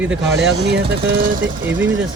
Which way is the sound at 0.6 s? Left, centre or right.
Right.